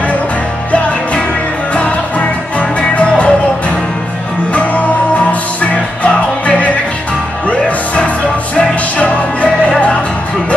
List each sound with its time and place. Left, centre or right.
0.7 s music: left
5.6 s music: left